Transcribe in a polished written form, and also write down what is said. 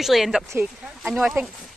Usually end up taking. I know, I think.